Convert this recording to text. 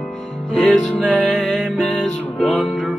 His name is Wonderful.